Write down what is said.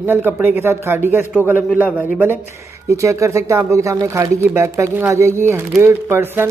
कपड़े के साथ खाड़ी का स्टॉक अल्हम्दुलिल्लाह अवेलेबल है। ये चेक कर सकते हैं आप लोगों के सामने खाड़ी की बैक पैकिंग आ जाएगी। 100%